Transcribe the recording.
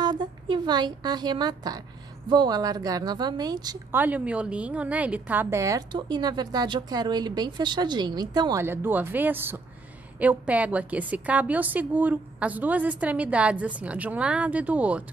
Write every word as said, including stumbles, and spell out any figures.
E vai arrematar. Vou alargar novamente, olha o miolinho, né? Ele tá aberto e, na verdade, eu quero ele bem fechadinho. Então, olha, do avesso, eu pego aqui esse cabo e eu seguro as duas extremidades, assim, ó, de um lado e do outro.